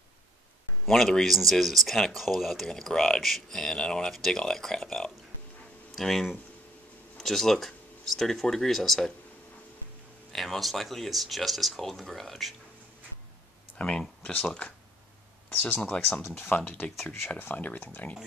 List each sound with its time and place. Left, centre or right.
0.8 s speech: centre
2.6 s speech: centre
10.3 s speech: centre
13.7 s speech: left
15.7 s speech: left
16.2 s speech: left